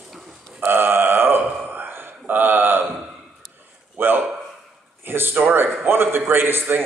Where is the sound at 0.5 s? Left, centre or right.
Right.